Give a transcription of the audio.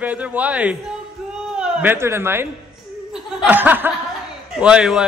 Better? Why? So good. Better than mine? Why?